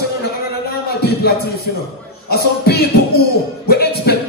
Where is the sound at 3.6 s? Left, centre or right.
Left.